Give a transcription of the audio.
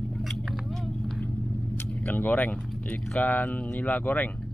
Ikan goreng, ikan nila goreng.